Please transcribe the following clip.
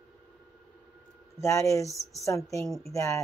That is something that